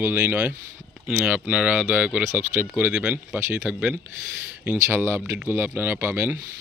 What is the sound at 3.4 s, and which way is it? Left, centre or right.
Speech, right.